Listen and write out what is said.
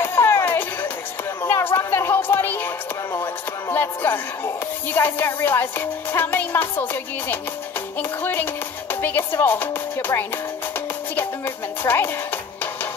All right, now rock that whole body. Let's go. You guys don't realize how many muscles you're using, including the biggest of all, your brain, to get the movements, right?